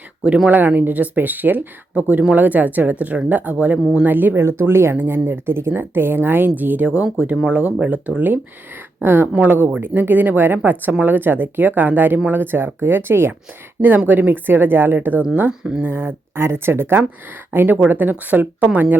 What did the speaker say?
കുരുമുളകാണ് ഇതിന്റെ ഒരു സ്പെഷ്യൽ. അപ്പോൾ കുരുമുളക് ചതച്ചെടുത്തിട്ടുണ്ട്. അതുപോലെ 3 അല്ലി വെളുത്തുള്ളിയാണ് ഞാൻ എടുത്തിരിക്കുന്നത്. തേങ്ങായും ജീരകവും കുരുമുളകും വെളുത്തുള്ളിയും മുളക് പൊടി. നിങ്ങൾക്ക് ഇതിന് പകരം പച്ചമുളക് ചതയ്ക്കുകയോ കാന്താരി മുളക് ചേർക്കുകയോ ചെയ്യാം. ഇനി നമുക്കൊരു മിക്സിയുടെ ജാറിലിട്ടതൊന്ന് അരച്ചെടുക്കാം. അതിന്റെ കൂടെ തന്നെ സ്വല്പം മഞ്ഞൾ.